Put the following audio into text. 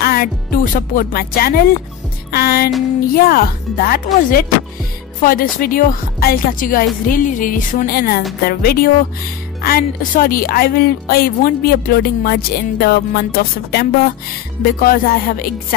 and to support my channel. And yeah, that was it for this video. I'll catch you guys really, really soon in another video. And sorry, I won't be uploading much in the month of September because I have